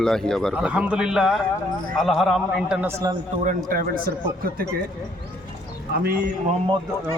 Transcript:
আলহামদুলিল্লাহ, আল হারাম international tour and ট্রাভেলসের পক্ষ থেকে আমি মোহাম্মদ।